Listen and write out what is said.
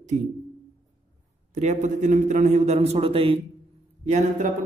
3. तर या पद्धतीने मित्रांनो हे उदाहरण सोडवता येईल. यानंतर आपण